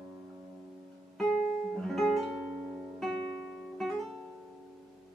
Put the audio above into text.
(no speech)